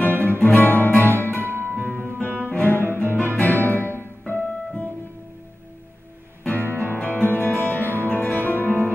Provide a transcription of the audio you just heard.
(no speech)